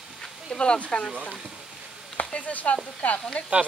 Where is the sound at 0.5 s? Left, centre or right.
Left.